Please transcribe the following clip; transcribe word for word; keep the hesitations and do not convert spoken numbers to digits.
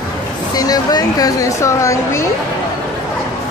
Cinnabon because we're so hungry.